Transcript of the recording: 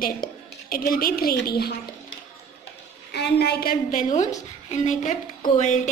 It. It will be 3D heart. And I kept balloons and I kept golden.